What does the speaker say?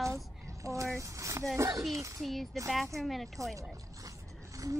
Or the sheep to use the bathroom and a toilet.